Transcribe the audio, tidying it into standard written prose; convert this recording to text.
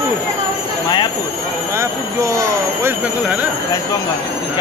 मायापुर। मायापुर जो वेस्ट बंगाल है ना? वेस्ट बंगाल।